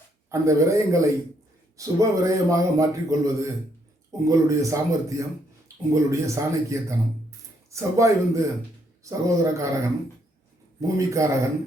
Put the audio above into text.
அந்த விரயங்களை சுப விரயமாக மாற்றிக்கொள்வது உங்களுடைய சாமர்த்தியம், உங்களுடைய சாணக்கியத்தனம். செவ்வாய் சகோதரக்காரகன், பூமிக்காரகன்.